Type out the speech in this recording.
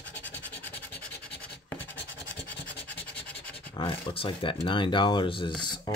All right, looks like that $9 is